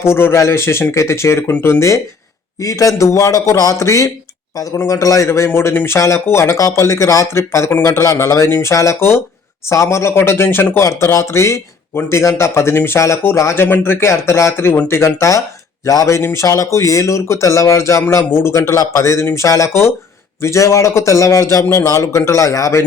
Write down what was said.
Road railway స్టేషన్కి అయితే చేరుకుంటుంది. ఈ ట్రైన్ దువ్వాడకు రాత్రి 11 గంటల 23 నిమిషాలకు, అనకాపల్లికి రాత్రి 11 గంటల 40 నిమిషాలకు, సామర్లకోట జంక్షన్కు అర్ధరాత్రి 1 గంట 10 నిమిషాలకు, రాజమండ్రికి అర్ధరాత్రి 1 గంట 50 నిమిషాలకు, ఏలూరుకు తెల్లవారుజామున 3 గంటల 15 నిమిషాలకు, విజయవాడకు తెల్లవారుజామున 4 గంటల 50.